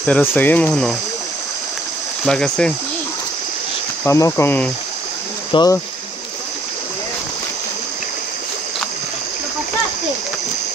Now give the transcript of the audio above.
Pero seguimos o no. ¿Va que sí? Sí. Vamos con todo. ¿Lo pasaste?